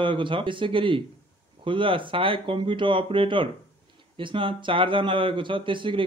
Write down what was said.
रहेको छ। त्यसैगरी खुल्ला सहायक कम्प्युटर अपरेटर, यसमा 4 जना रहेको छ। त्यसैगरी।